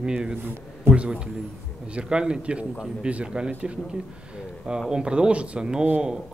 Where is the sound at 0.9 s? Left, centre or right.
Right.